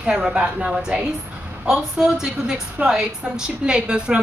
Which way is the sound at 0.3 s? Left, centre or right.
Right.